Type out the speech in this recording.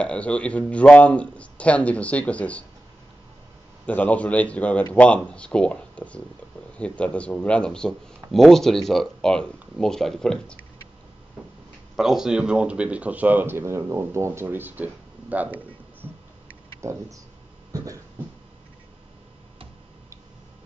So if you run 10 different sequences that are not related, you're going to get one score that's hit that is random. So most of these are most likely correct. But often you want to be a bit conservative and you don't want to risk the bad hits.